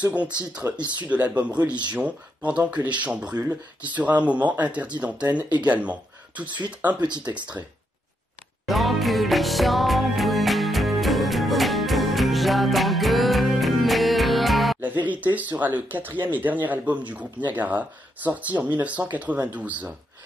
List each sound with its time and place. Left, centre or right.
0.0 s speech: centre
7.0 s speech: right
8.6 s music: centre
15.0 s speech: centre